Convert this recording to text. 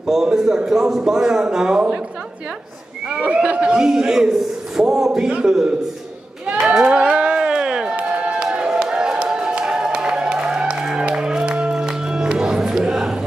For Mr. Klaus Bayer now. Lukt dat, ja? Oh. He is Four Beatles. Yeah!